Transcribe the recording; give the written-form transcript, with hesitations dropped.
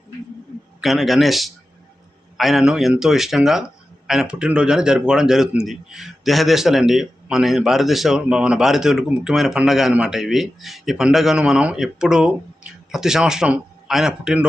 గణేష్ ఆయనను ఎంతో ఇష్టంగా ఆయన పుట్టినరోజున జరుపుకోవడం జరుగుతుంది. దేశ దేశాలండి మన భారతదేశ మన భారతీయులకు ముఖ్యమైన పండగ అన్నమాట ఇవి. ఈ పండగను మనం ఎప్పుడు ప్రతి సంవత్సరం ఆయన పుట్టినరోజు.